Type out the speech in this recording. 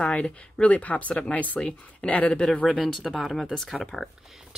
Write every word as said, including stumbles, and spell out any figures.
Really pops it up nicely, and added a bit of ribbon to the bottom of this cut apart.